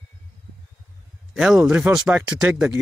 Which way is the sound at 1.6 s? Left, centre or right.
Right.